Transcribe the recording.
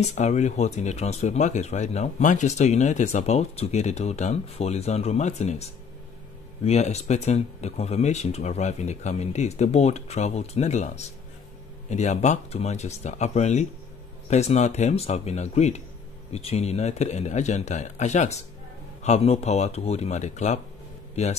Things are really hot in the transfer market right now. Manchester United is about to get a deal done for Lisandro Martinez. We are expecting the confirmation to arrive in the coming days. The board traveled to Netherlands and they are back to Manchester. Apparently, personal terms have been agreed between United and the Argentine. Ajax have no power to hold him at the club. They are